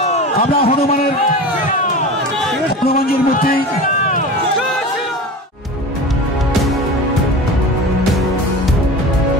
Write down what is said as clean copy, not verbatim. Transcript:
আমরা হনুমানজির মূর্তি।